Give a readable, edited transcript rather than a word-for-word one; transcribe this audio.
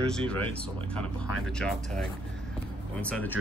Jersey, right? So like kind of behind the jock tag, go inside the jersey.